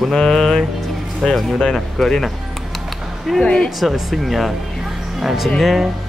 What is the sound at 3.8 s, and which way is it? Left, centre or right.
Speech, centre.